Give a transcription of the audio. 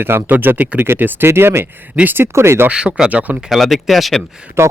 আন্তর্জাতিক ক্রিকেট স্টেডিয়ামে নিশ্চিত করেই দর্শকরা যখন খেলা দেখতে আসেন, তখন।